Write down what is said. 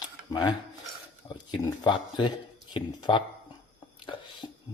มา เอาชิ้นฟักสิ ชิ้นฟัก